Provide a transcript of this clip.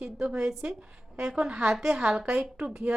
সিদ্ধ হয়েছে। এখন হাতে হালকা একটু ঘি।